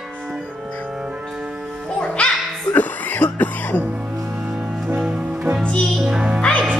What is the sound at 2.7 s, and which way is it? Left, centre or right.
Cough, left.